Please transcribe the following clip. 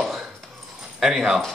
Anyhow.